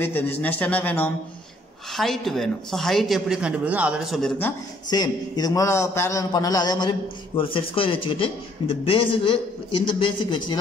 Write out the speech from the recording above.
தெரிஞ்சிச்சு. நெக்ஸ்ட் என்ன வேணும்? ஹைட் வேணும். ஸோ ஹைட் எப்படி கண்டுபிடிக்கிறது ஆல்ரெடி சொல்லியிருக்கேன். சேம் இதுக்கு முன்னாடி பேரலல் பண்ணல, அதே மாதிரி ஒரு செட் ஸ்கொயர் வச்சுக்கிட்டு இந்த பேஸுக்கு வச்சு.